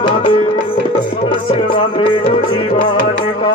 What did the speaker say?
बाबे, कमल सिंह बाबे जो जीवान का।